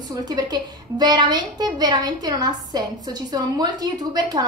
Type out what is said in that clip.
Insulti, perché veramente veramente non ha senso. Ci sono molti youtuber che hanno